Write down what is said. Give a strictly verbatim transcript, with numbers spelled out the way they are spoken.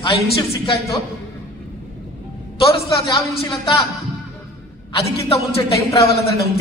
ಆ ಇನ್ಶಿಲ್ ಸಿಕ್ಕಾಯ್ತು, ತೋರಿಸ್ಲಾ ಅದು ಯಾವ ಇನ್ಶಿಲ್ ಅಂತ? ಅದಕ್ಕಿಂತ ಮುಂಚೆ ಟೈಮ್ ಟ್ರಾವೆಲ್ ಅಂದ್ರೆ.